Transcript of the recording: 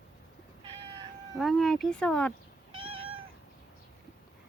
ว่าไงพี่สด